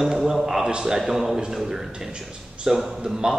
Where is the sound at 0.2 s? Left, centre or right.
Centre.